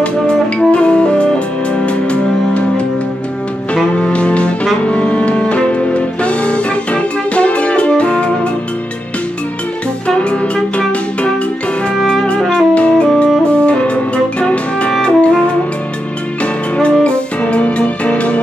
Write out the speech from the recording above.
(no speech)